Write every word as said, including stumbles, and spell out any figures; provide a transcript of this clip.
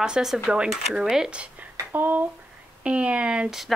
Process of going through it all, and